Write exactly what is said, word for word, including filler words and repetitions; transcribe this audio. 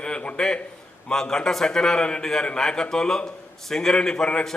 కాకుంటే మా గంట సత్యనారాయణ రెడ్డి గారి నాయకత్వంలో సింగరేణి పరిరక్షణ.